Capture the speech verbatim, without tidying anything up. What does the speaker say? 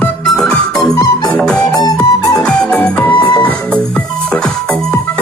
(no speech)